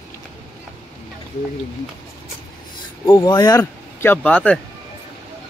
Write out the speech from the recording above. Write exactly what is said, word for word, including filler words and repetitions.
ओ वाह यार क्या बात है।